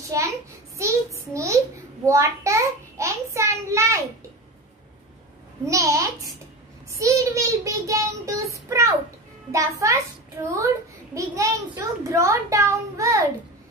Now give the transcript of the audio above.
Seeds need water and sunlight. Next, seed will begin to sprout. The first root begins to grow downward.